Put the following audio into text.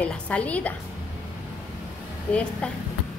La salida. Esta.